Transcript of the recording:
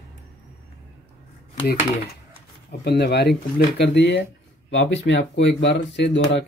देखिए अपन ने wiring complete कर दी है। वापस मैं आपको एक बार से दोहरा।